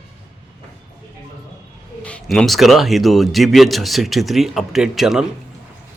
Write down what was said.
ನಮಸ್ಕಾರ, ಇದು GBH 63 update channel.